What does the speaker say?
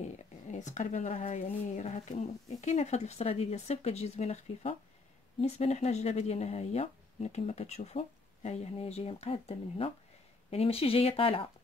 تقريبا راها يعني راها كاينه في هاد الفترة ديال الصيف، كتجي زوينة خفيفة. بالنسبة لنا حنا الجلابه ديالنا ها هي هنا كما كتشوفوا، ها هي هنايا جاية مقاده من هنا، يعني ماشي جاية طالعه.